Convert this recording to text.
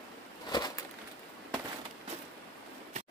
(no speech)